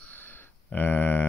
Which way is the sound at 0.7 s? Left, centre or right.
Left.